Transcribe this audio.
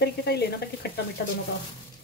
तरीके का ही लेना ताकि खट्टा मीठा दोनों का।